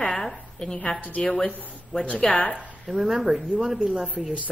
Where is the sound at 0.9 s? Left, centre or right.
Left.